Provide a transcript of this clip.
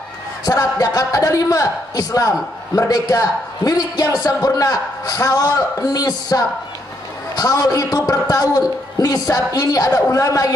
Syarat zakat ada 5: Islam, merdeka, milik yang sempurna, haul, nisab. Haul itu per tahun, nisab ini ada ulama.